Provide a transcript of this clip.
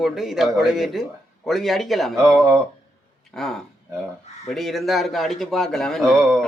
போட்டு இதை கொழுவிட்டு கொழுவி அடிக்கலாம். ஓ ஓ. ஆ, இப்படி இருந்தா இருக்க அடிச்சு பார்க்கலாம். ஓ.